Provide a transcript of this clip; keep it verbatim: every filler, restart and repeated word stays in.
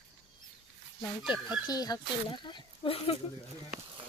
น้องเก็บให้พี่เขากินนะคะ